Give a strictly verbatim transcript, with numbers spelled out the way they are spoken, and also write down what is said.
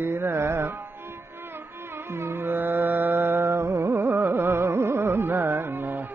Na.